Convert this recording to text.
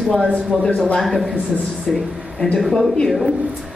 Was, well, there's a lack of consistency. And to quote you,